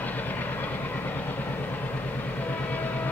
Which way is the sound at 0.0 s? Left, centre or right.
Left.